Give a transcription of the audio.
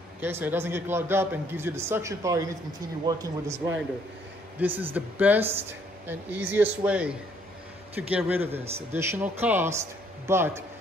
Okay, so it doesn't get clogged up and gives you the suction power you need to continue working with this grinder. This is the best and easiest way to get rid of this. Additional cost, but